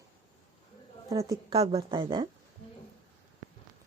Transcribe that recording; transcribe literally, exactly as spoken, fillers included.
ಈ ಥರ ತಿಕ್ಕಾಗಿ ಬರ್ತಾಯಿದೆ.